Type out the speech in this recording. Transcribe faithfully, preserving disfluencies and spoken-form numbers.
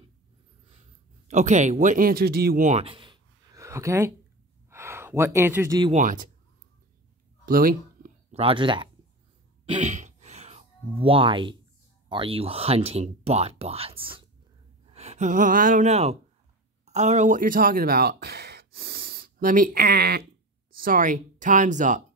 Okay, what answers do you want? Okay? What answers do you want? Bluey, roger that. Why are you hunting BotBots? Uh, I don't know. I don't know what you're talking about. Let me... Eh. Sorry, time's up.